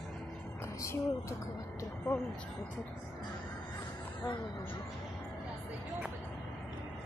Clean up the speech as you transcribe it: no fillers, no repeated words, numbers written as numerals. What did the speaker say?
Красивый вот такой вот трехпалубный теплоход. Слава.